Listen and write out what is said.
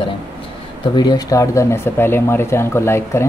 करें। तो video start करने से पहले हमारे चैनल को लाइक करें।